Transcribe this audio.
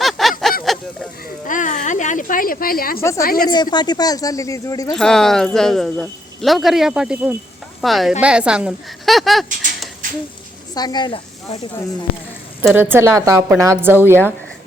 हा, आले आले, पाहिले पाहिले असं. बस, जोडी आहे, पाठी पाहायला चाललेली जोडी बस. हा, जा जा जा, लवकर या पाठी पाहून पाय बाया सांगून. सांगायला पाठी पाहायला. तर चला, आता आपण आज जाऊया.